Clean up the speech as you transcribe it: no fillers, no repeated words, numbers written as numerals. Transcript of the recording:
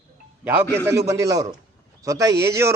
ಯಾವ ಕೇಸಲ್ಲೂ ಬಂದಿಲ್ಲ ಅವರು. ಸ್ವತಃ AG ಅವರು.